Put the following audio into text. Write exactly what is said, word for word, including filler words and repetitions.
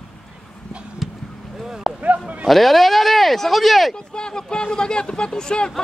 Allez, allez, allez, allez, ça revient. Parle, parle, Baguette, pas tout seul.